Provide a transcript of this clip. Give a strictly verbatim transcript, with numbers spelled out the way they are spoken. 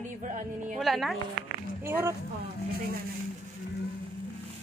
Liver ani niya. Wala na? Ihurot. Oh, patay na na.